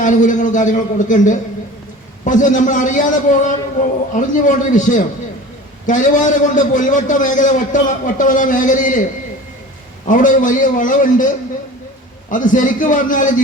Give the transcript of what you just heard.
ആനുകൂല്യങ്ങളും കാര്യങ്ങളും കൊടുക്കുന്നുണ്ട്. പക്ഷെ നമ്മൾ അറിയാതെ അറിഞ്ഞു പോകേണ്ട ഒരു വിഷയം, കരുവാരക്കുണ്ട് പുൽവെട്ട മേഖല, വട്ടവല മേഖലയിൽ അവിടെ ഒരു വലിയ വളവുണ്ട്. അത് ശരിക്കും പറഞ്ഞാൽ.